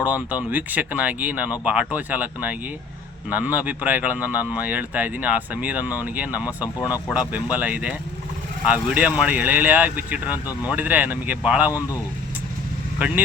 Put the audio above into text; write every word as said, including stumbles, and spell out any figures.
ನೋಡುವಂಥ ಒಂದು ವೀಕ್ಷಕನಾಗಿ, ನಾನೊಬ್ಬ ಆಟೋ ಚಾಲಕನಾಗಿ ನನ್ನ ಅಭಿಪ್ರಾಯಗಳನ್ನು ನಾನು ಹೇಳ್ತಾ ಇದ್ದೀನಿ. ಆ ಸಮೀರ್ ಅನ್ನೋನಿಗೆ ನಮ್ಮ ಸಂಪೂರ್ಣ ಕೂಡ ಬೆಂಬಲ ಇದೆ. ಆ ವಿಡಿಯೋ ಮಾಡಿ ಎಳೆ ಎಳೆಯಾಗಿ ಬಿಚ್ಚಿಟ್ರಂತ ನೋಡಿದರೆ ನಮಗೆ ಭಾಳ ಒಂದು ಕಣ್ಣೀರು.